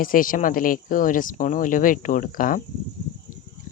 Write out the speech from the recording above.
ശേഷം അതിലേക്ക് ഒരു സ്പൂൺ ഉലുവ ഇട്ട് കൊടുക്കാം.